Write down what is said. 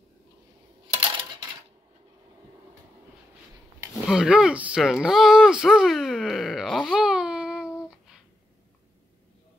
Aha.